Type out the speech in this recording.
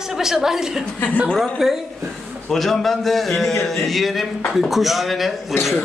Başarılar dilerim. Murat Bey. Hocam ben de Yeni geldi. Yeğenim Bir kuş. Yaren'e.